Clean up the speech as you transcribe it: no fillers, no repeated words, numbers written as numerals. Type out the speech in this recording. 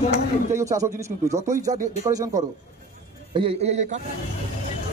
এটাই হচ্ছে আসল জিনিস, কিন্তু যতই যা ডেকোরেশন করো, এই এই এই।